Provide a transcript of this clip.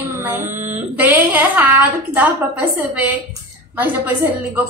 Né? Bem errado, que dava pra perceber. Mas depois ele ligou.